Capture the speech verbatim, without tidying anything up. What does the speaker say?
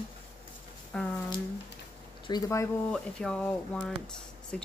Um, to read the Bible. If y'all want suggestions.